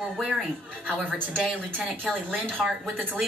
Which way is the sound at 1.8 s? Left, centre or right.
Centre.